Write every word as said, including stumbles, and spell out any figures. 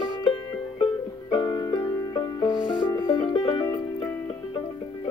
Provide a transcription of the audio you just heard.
(no speech)